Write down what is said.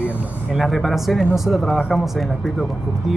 Vivienda. En las reparaciones no solo trabajamos en el aspecto constructivo,